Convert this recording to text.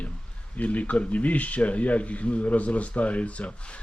Или корневища, як їх розростаються.